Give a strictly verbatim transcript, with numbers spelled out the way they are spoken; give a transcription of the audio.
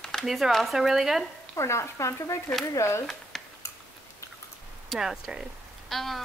These are also really good. We're not sponsored by Trader Joe's. Now it started. Um.